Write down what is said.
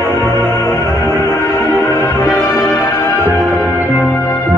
(no speech)